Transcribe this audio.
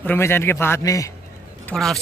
Room में जाने के बाद में थोड़ा।